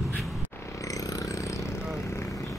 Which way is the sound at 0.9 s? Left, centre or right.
Left.